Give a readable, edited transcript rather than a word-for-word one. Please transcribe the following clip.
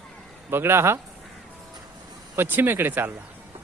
बगळा हा पश्चिमेकडे चालला.